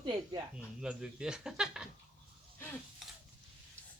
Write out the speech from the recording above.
Te tia. Nan tia.